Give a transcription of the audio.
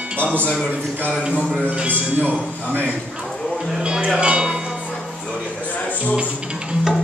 Vamos a glorificar el nombre del Señor. Amén. Gloria a Jesús.